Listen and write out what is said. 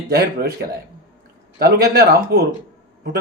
जाहीर प्रवेश केला आहे. तालुक्यातल्या रामपूर.